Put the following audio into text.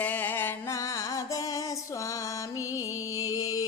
நாத சுவாமியே.